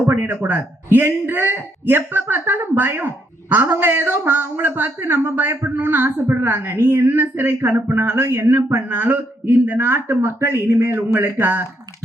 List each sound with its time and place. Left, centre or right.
0.0 s a man's voice: right
0.3 s a man's voice: right